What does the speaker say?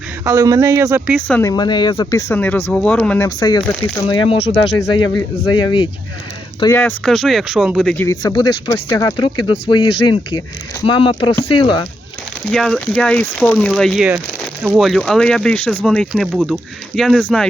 Але в мене є записаний розговор, у мене все є записано, я можу навіть заявити. То я скажу, якщо він буде дивитися, будеш простягати руки до своєї жінки. Мама просила, я ісполнила її волю, але я більше дзвонити не буду. Я не знаю.